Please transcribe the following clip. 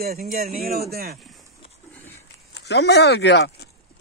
சிங்கார் நீங்களும் ஊத்துங்க. செம்மையா இருக்கியா?